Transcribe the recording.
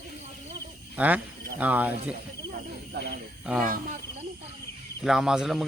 ആ തുലാമാസത്തിൽ നമുക്ക്.